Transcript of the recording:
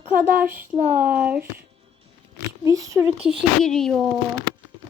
Arkadaşlar, bir sürü kişi giriyor.